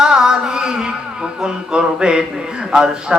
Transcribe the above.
আলী হুকুম করবেন আর।